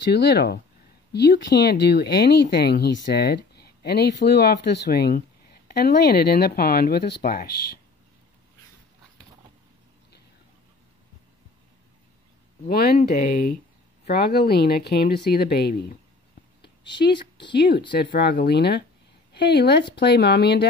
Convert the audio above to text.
Too little. "You can't do anything," he said, and he flew off the swing and landed in the pond with a splash. One day, Frogalina came to see the baby. "She's cute," said Frogalina. "Hey, let's play Mommy and